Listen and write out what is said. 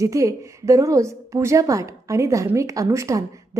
जिथे दररोज पूजापाठ आणि धार्मिक अनुष्ठान.